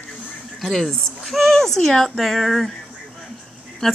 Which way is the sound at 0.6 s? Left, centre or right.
Centre.